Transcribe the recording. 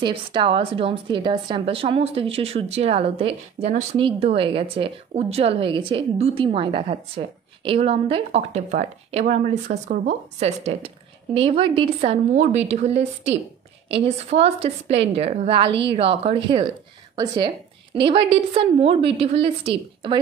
Shapes, towers, domes, theatres, temple সমস্ত কিছু সূর্যের আলোতে যেন স্নিগ্ধ হয়ে গেছে, উজ্জ্বল হয়ে গেছে, দ্যুতিময় দেখাচ্ছে। এই হলো আমাদের অক্টেভ পার্ট। এবার আমরা ডিসকাস করব sestet. Never did sun more beautifully steep in his first splendour valley, rock or hill. বলছে never did sun more beautifully steep. এবার।